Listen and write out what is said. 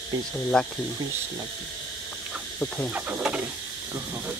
Big So lucky. Fish lucky. Okay. Yeah, go home.